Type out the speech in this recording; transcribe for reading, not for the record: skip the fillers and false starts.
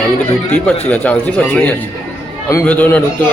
আমি তো ঢুকতেই পারছি না, চান্সই পাচ্ছি না। আমি ভেতরে না ঢুকতে।